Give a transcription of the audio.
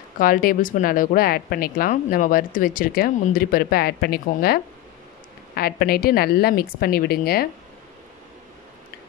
1/4 table spoon அளவு கூட add பண்ணிக்கலாம். நம்ம வறுத்து வச்சுருக்க முந்திரி பருப்பை ஆட் பண்ணிக்கோங்க. ஆட் பண்ணிவிட்டு நல்லா மிக்ஸ் பண்ணி விடுங்க.